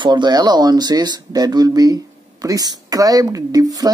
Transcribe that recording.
For the allowances, that will be prescribed.